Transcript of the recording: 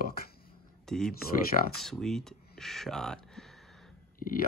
Book. D-Book. Sweet shot. Sweet shot. Yep.